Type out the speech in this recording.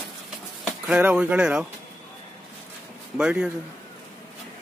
खड़े रहो, वही खड़े रहो, बैठिए।